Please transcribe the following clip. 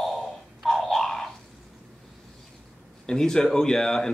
And he said, oh yeah, and